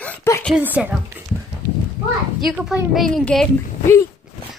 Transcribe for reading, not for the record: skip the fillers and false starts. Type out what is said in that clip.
Back to the setup. What? You can play your main game.